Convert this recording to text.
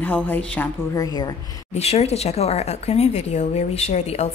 How I shampoo her hair. Be sure to check out our upcoming video where we share the